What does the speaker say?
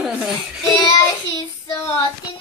Det er ikke så.